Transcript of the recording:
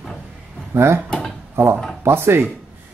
Né? Olha lá, passei.